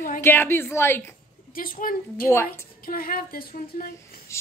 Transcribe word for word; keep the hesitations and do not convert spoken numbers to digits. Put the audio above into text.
Gabby's like, This one? Can What? I, can I have this one tonight?